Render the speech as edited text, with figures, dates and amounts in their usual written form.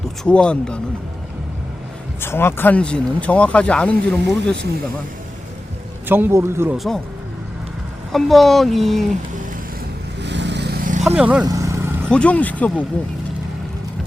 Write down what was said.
또 좋아한다는, 정확한지는 정확하지 않은지는 모르겠습니다만 정보를 들어서 한번 이 화면을 고정시켜 보고.